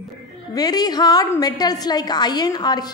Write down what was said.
Very hard metals like iron are.